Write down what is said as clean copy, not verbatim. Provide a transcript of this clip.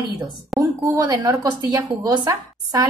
Molidos, un cubo de Knorr costilla jugosa, sal.